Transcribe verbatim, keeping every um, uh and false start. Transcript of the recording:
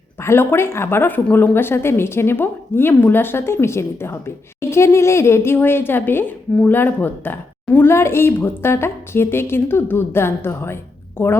ভালো করে আবারও শুকনো লঙ্কার সাথে মেখে নেব, নিয়ে মূলার সাথে মেখে নিতে হবে। মেখে নিলেই রেডি হয়ে যাবে মূলার ভর্তা। মূলার এই ভর্তাটা খেতে কিন্তু দুর্দান্ত হয়। গরম।